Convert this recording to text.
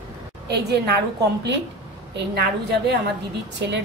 এই যে নাড়ু কমপ্লিট। এই নাড়ু যাবে আমার দিদির ছেলের।